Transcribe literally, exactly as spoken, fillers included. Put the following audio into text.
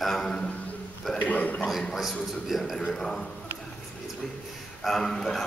Um, but anyway, I, I sort of, yeah, anyway, um, it's weird. Um, but